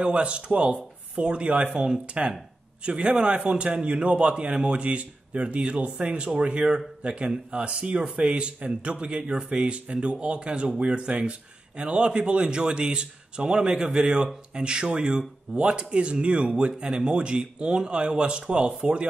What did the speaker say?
iOS 12 for the iPhone 10. So if you have an iPhone 10, you know about the Animojis. There are these little things over here that can see your face and duplicate your face and do all kinds of weird things. And a lot of people enjoy these. So I want to make a video and show you what is new with Animoji on iOS 12 for the